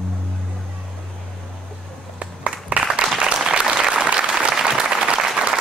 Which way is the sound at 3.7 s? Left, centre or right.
Right.